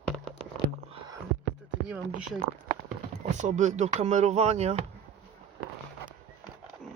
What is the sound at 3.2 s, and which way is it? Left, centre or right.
Speech, right.